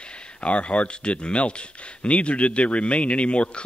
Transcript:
Our hearts did melt, neither did there remain any more.